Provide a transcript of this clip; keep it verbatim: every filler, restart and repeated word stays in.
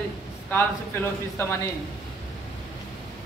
Scholarship fellowship ఇస్తామని.